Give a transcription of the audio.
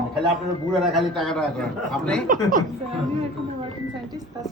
খালি আপনারা বুড়ারা খালি টাকা টাকা করেন। আপনি? স্যার, আমিও এখানে ওয়ার্কিং সায়েন্টিস্ট।